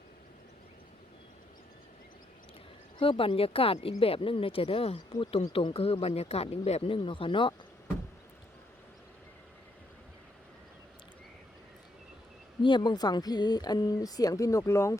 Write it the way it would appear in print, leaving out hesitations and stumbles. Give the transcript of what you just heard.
เฮ้อบรรยากาศอีกแบบหนึ่งนะจ๊ะเด้อพูดตรงๆก็คือบรรยากาศอีกแบบหนึ่งเนาะค่ะเนาะ เงียบเบิ่งฟังพี่อันเสียงพี่นกร้อง